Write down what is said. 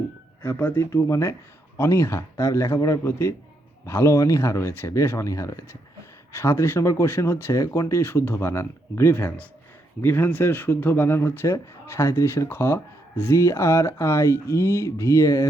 Apathy two মানে অনীহা, তার লেখাপড়ার প্রতি ভালো অনীহা রয়েছে, বেশ অনীহা রয়েছে। 37 নম্বর কোশ্চেন হচ্ছে কোনটি শুদ্ধ বানান? গ্রিভেন্স। গ্রিভেন্সের শুদ্ধ বানান হচ্ছে 37-এর খ, GRIEVANCE।